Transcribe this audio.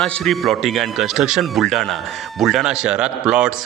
Shri plotting and construction, Buldhana. Buldhana शहरात plots.